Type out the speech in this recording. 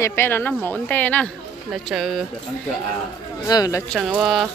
Bé nó mổn tê nè là chờ là chờ.